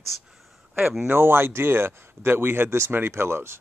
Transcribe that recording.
I have no idea that we had this many pillows.